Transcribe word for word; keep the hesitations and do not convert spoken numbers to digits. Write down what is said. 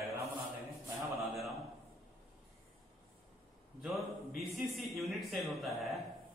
Diagram बना देंगे, मैं यहां बना दे रहा हूं। जो BCC unit cell होता है।